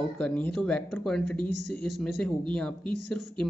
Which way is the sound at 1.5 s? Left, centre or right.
Left.